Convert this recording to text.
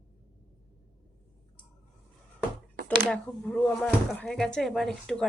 তো দেখো ভুরু আমার আঁকা হয়ে গেছে। এবার একটু।